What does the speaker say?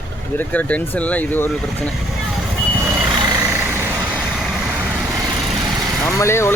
இருக்கிற டென்ஷனில் இது ஒரு பிரச்சனை. நம்மளே.